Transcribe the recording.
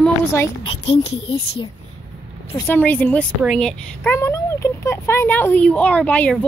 Grandma was like, I think he is here. For some reason, whispering it. Grandma, no one can find out who you are by your voice.